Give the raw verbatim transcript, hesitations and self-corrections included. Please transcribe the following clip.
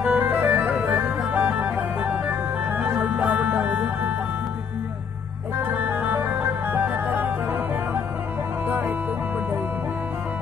ایڈا وڈا ہو گیا۔ ایتھوں ایتھے تک چڑھے تے۔